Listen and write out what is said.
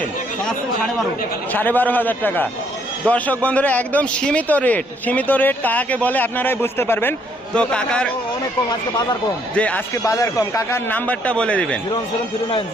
12.5। 12,500 টাকা। দর্শক বন্ধুরা, একদম সীমিত রেট, সীমিত রেট কাকে বলে আপনারাই বুঝতে পারবেন। তো কাকার অনেক কম, আজকে বাজার কম। যে আজকে বাজার কম, কাকার নাম্বারটা বলে দিবেন। 01739।